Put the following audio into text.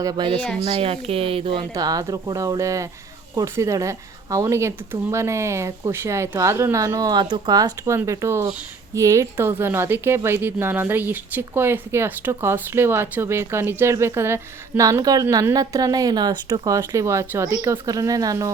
ಬೈದೆ, ಸುಮ್ಮನೆ ಯಾಕೆ ಇದು ಅಂತ. ಆದರೂ ಕೂಡ ಅವಳೇ ಕೊಡಿಸಿದ್ದಾಳೆ. ಅವನಿಗಂತೂ ತುಂಬಾ ಖುಷಿ ಆಯಿತು. ಆದರೂ ನಾನು ಅದು ಕಾಸ್ಟ್ ಬಂದುಬಿಟ್ಟು 8,000, ಅದಕ್ಕೆ ಬೈದಿದ್ದು ನಾನು. ಅಂದರೆ ಇಷ್ಟು ಚಿಕ್ಕ ವಯಸ್ಸಿಗೆ ಅಷ್ಟು ಕಾಸ್ಟ್ಲಿ ವಾಚು ಬೇಕಾ? ನಿಜ ಹೇಳಬೇಕಾದ್ರೆ ನನ್ನ ಹತ್ರನೇ ಇಲ್ಲ ಅಷ್ಟು ಕಾಸ್ಟ್ಲಿ ವಾಚು. ಅದಕ್ಕೋಸ್ಕರನೇ ನಾನು.